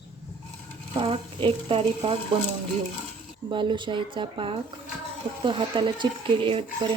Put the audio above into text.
पाक एक तारी पाक बनवून घेऊ. बालुशाहीचा पाक फक्त हाताला चिटकेपर्यंत.